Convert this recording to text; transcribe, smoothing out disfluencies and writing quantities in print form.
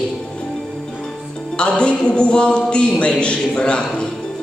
А де побував ти, менший брате?